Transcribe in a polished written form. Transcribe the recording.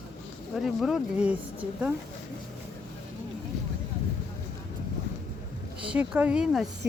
Ребро 200, да? Щековина.